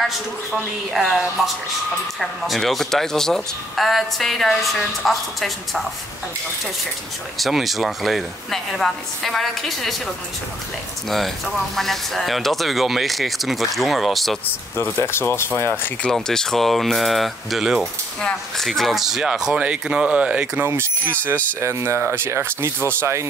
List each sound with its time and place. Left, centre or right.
0.9 s speech: centre
7.3 s speech: centre
11.1 s speech: centre
14.8 s speech: left
16.0 s speech: centre
20.6 s speech: right